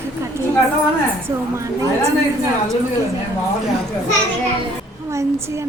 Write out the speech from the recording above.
కట్టలేదు. సో మా అన్నయ్య మంచిగా.